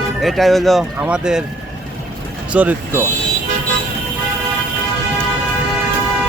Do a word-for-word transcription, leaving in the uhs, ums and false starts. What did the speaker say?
এটাই হলো আমাদের চরিত্র।